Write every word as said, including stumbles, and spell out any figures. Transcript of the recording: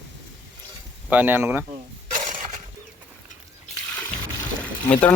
पाणी आणू ना. मित्रांनो.